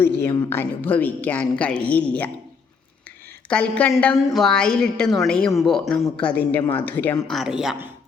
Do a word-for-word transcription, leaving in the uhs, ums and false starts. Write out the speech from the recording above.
അനുഭവിക്കാൻ കഴിയില്ല. കൽക്കണ്ടം വായിലിട്ട് നുണയുമ്പോൾ നമുക്കതിന്റെ മധുരം അറിയാം.